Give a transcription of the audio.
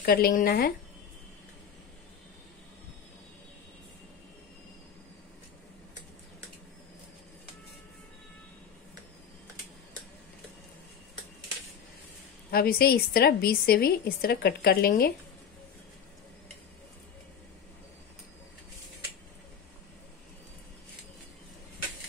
कर लेना है। अब इसे इस तरह बीच से भी इस तरह कट कर लेंगे।